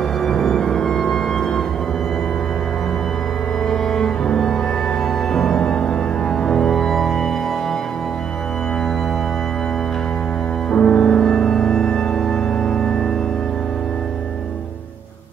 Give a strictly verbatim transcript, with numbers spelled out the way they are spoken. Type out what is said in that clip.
(no speech)